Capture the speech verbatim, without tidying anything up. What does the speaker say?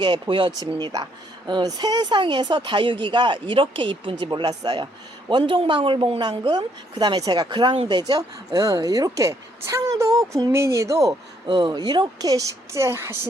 보여집니다. 어, 세상에서 다육이가 이렇게 이쁜지 몰랐어요. 원종방울 목란금, 그 다음에 제가 그랑대죠. 어, 이렇게 창도 국민이도 어, 이렇게 식재하신.